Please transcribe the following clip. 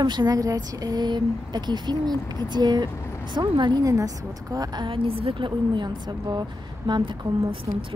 Muszę nagrać taki filmik, gdzie są maliny na słodko, a niezwykle ujmująco, bo mam taką mocną